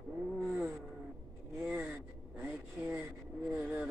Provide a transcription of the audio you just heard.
I can't get another.